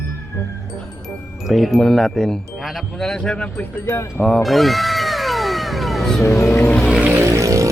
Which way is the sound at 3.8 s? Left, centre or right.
Left.